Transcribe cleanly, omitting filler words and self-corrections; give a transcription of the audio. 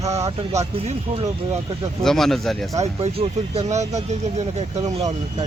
हा अटक दाखवली आणि सोडलं कसं. जमानत झाली असं. काही पैसे वसूल करणार ना, त्याच्या काही कलम लावलं काय.